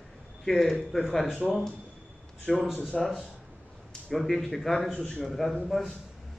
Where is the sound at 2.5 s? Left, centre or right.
Centre.